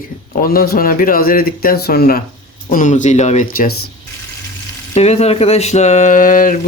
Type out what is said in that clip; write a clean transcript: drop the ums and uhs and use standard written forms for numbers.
Ondan sonra biraz eridikten sonra unumuzu ilave edeceğiz. Evet arkadaşlar.